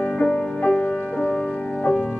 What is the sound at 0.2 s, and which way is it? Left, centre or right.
Music, left.